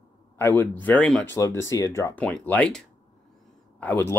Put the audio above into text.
I would very much love to see a drop point light. I would